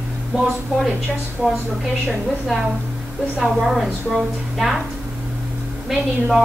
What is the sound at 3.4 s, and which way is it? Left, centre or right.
A woman's voice, centre.